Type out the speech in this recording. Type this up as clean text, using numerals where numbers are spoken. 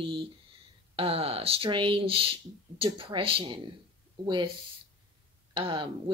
Strange depression with